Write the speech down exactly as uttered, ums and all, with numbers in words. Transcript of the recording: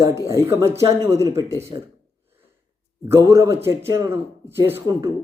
దాటి ఐకమత్యాన్ని వదిలిపెట్టేశారు. గౌరవ చర్చలను చేసుకుంటూ.